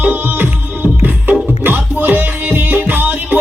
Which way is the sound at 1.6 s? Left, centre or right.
Right.